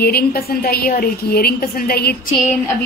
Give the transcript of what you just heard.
ये रिंग पसंद आई है और एक ये रिंग पसंद आई है। चेन अभी।